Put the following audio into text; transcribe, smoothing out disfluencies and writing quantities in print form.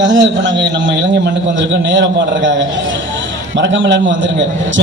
இப்போ நாங்கள் நம்ம இலங்கை மண்ணுக்கு வந்திருக்கோம் நேராக பாடுறதுக்காக. மறக்காம எல்லாருமே வந்துருங்க.